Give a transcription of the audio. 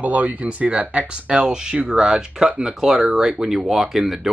Below you can see that XL Shoe Garage cutting the clutter right when you walk in the door.